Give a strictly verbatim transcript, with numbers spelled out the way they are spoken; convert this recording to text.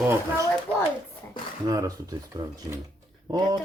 Pokaż. Małe bolce. Zaraz tutaj sprawdzimy. O,